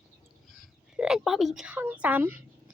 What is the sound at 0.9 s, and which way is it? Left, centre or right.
A woman's voice, centre.